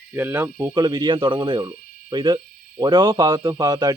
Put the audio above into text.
ഇതെല്ലാം പൂക്കൾ വിരിയാൻ തുടങ്ങുന്നതേ ഉള്ളൂ. അപ്പോൾ ഇത് ഓരോ ഭാഗത്തും ഭാഗത്തായിട്ട്.